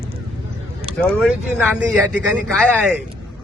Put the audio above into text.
चळवळीची नांदी या ठिकाणी काय आहे?